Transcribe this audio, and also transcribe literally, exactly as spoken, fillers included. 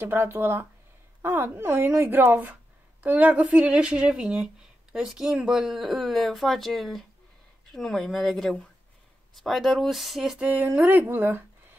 Brațul ăla. A, nu, nu-i grav. Că leagă firele și revine. Le schimbă, le face și nu mai mere greu. Spiderus este în regulă.